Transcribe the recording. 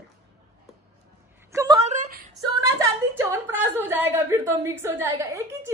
तो बोल रहे सोना चांदी च्यवनप्राश हो जाएगा, फिर तो मिक्स हो जाएगा, एक ही।